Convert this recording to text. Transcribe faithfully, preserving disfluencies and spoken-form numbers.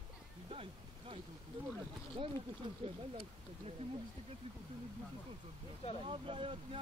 Daj, daj to. Daj mu koszulkę, daj. Jak ty mówisz te getry, to lubisz się słońce odbija. Dobra, ja.